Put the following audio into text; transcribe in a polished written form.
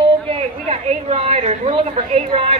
Gate. We got 8 riders. We're looking for 8 riders.